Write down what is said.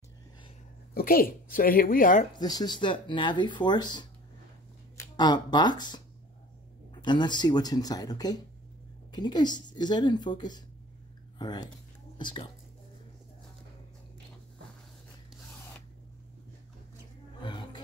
Okay, so here we are. This is the Naviforce box. And let's see what's inside, okay? Can you guys, is that in focus? All right, let's go.